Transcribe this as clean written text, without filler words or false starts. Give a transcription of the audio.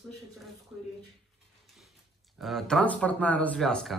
Слышать русскую речь. Транспортная развязка.